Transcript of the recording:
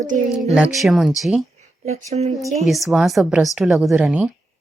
లక్ష్యముంచి విశ్వాసభ్రష్టులగుదురని.